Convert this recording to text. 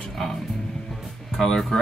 Color